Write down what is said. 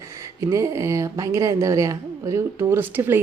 പിന്നെ ഭയങ്കര എന്താ പറയുക, ഒരു ടൂറിസ്റ്റ് പ്ലേസ്.